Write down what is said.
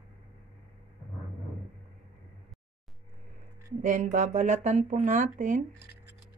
Then, babalatan po natin.